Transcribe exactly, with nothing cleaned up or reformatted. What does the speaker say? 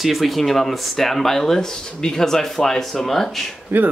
See if we can get on the standby list because I fly so much. Look at